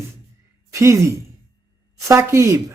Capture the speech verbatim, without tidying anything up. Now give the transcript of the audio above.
Fiji, Shakib.